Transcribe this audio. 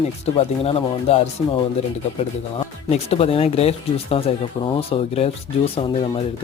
Next பார்த்தீங்கன்னா நம்ம வந்து அரிசி மாவு வந்து 2 கப் எடுத்துக்கலாம். நெக்ஸ்ட்டு பார்த்தீங்கன்னா கிரேப்ஸ் ஜூஸ் தான் சேர்க்க போகிறோம். ஸோ கிரேப்ஸ் ஜூஸை வந்து இந்த மாதிரி எடுத்து.